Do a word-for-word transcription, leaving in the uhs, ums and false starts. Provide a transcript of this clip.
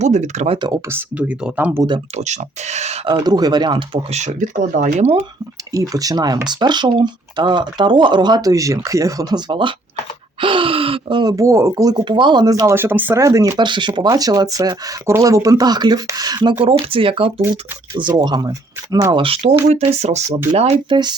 Буде, відкривайте опис до відео, там буде точно. Е, Другий варіант поки що відкладаємо і починаємо з першого. Таро рогатої жінки, я його назвала. Е, Бо коли купувала, не знала, що там всередині. Перше, що побачила, це королеву пентаклів на коробці, яка тут з рогами. Налаштовуйтесь, розслабляйтесь.